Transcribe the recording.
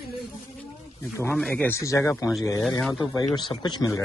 तो हम एक ऐसी जगह पहुंच गए यार, यहाँ तो भाई और सब कुछ मिल रहा है।